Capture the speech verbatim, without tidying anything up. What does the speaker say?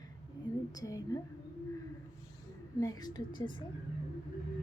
ఇది chain. Next వచ్చేసి.